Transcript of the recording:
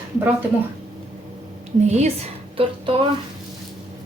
Братиму низ торта.